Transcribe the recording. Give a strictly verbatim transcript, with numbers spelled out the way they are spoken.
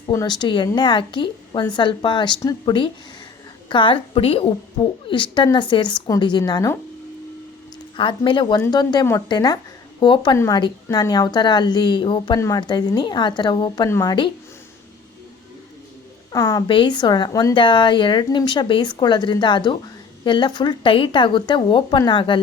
ಸ್ಪೂನಷ್ಟು ಎಣ್ಣೆ ಹಾಕಿ ಒಂದು ಸ್ವಲ್ಪ ಅರ್ಶಿನದ ಪುಡಿ, ಖಾರದ ಪುಡಿ, ಉಪ್ಪು ಇಷ್ಟನ್ನು ಸೇರಿಸ್ಕೊಂಡಿದ್ದೀನಿ ನಾನು. ಆದಮೇಲೆ ಒಂದೊಂದೇ ಮೊಟ್ಟೆನ ಓಪನ್ ಮಾಡಿ, ನಾನು ಯಾವ ಥರ ಅಲ್ಲಿ ಓಪನ್ ಮಾಡ್ತಾಯಿದ್ದೀನಿ ಆ ಥರ ಓಪನ್ ಮಾಡಿ ಬೇಯಿಸೋಣ. ಒಂದು ಎರಡು ನಿಮಿಷ ಬೇಯಿಸ್ಕೊಳ್ಳೋದ್ರಿಂದ ಅದು ಎಲ್ಲ ಫುಲ್ ಟೈಟ್ ಆಗುತ್ತೆ, ಓಪನ್ ಆಗಲ್ಲ.